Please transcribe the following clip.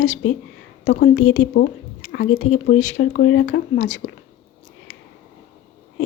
আসবে তখন দিয়ে দিব আগে থেকে পরিষ্কার করে রাখা মাছগুলো।